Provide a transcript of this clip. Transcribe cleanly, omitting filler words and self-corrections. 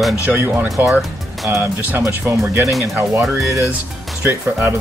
Go ahead and show you on a car just how much foam we're getting and how watery it is straight out of